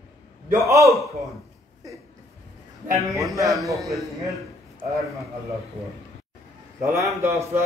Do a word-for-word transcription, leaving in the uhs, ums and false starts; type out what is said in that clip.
Dua کن. Demiňizde muhlisiňiz Arman Allah. Salam dostlar.